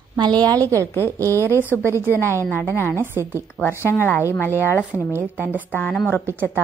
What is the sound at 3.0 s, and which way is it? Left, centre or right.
Speech, right.